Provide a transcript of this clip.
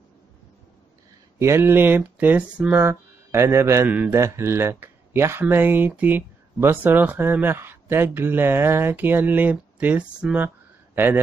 يلي بتسمع أنا بندهلك، يا حمايتي بصرخ محتاج لك. يلي بتسمع أنا.